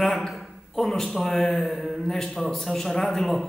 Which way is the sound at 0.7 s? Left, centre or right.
Centre.